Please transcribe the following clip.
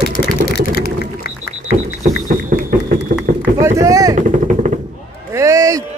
파이팅! 에이!